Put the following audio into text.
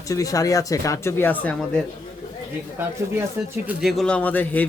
কারচুপি শাড়ি আছে, কারচুপি আছে আমাদের, যে কারচুপি আছে হচ্ছে একটু যেগুলো আমাদের হেভি।